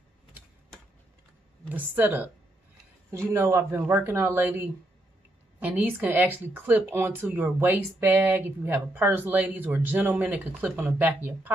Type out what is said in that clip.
The setup. Because you know I've been working out lately, and these can actually clip onto your waist bag. If you have a purse, ladies or gentlemen, it could clip on the back of your pocket.